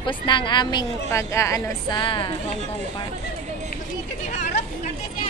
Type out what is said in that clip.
Tapos na ang aming pag-aano sa Hong Kong Park.